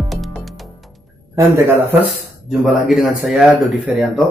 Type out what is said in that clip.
Hai MTK Lovers, jumpa lagi dengan saya Dodi Ferianto.